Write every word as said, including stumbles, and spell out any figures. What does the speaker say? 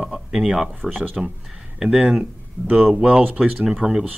any aquifer system. And then the wells placed in impermeable